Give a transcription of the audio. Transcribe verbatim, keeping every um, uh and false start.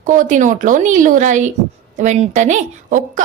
కోతి నోట్లో నీళ్లూరాయి. వెంటనే ఒక్క.